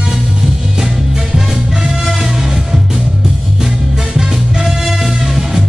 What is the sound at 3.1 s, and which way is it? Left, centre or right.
Music, right.